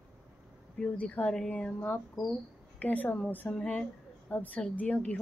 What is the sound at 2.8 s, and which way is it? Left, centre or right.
A woman's voice, left.